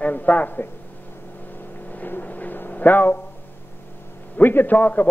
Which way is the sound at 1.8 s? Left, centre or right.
Left.